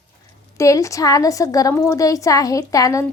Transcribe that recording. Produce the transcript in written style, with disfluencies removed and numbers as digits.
तेल छान असं गरम होऊ द्यायचं आहे. त्यानंतर.